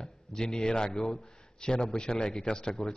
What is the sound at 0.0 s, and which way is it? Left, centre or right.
A man's voice, centre.